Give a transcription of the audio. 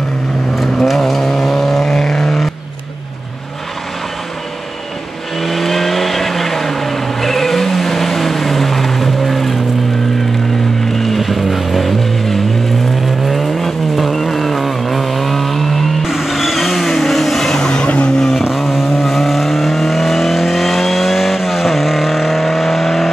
(no speech)